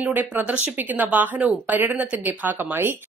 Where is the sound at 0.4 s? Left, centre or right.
Right.